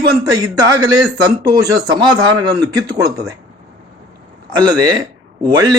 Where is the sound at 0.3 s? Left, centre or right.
Centre.